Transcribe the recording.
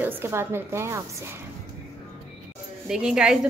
उसके बाद मिलते हैं आपसे। देखिए गाइस।